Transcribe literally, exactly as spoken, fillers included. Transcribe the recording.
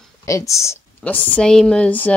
It's the same as. Uh,